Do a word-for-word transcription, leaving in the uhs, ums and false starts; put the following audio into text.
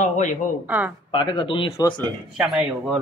到货以后，嗯，把这个东西锁死，下面有个。